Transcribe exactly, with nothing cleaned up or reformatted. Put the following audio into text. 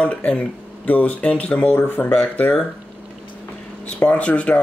And goes into the motor from back there. Sponsors down.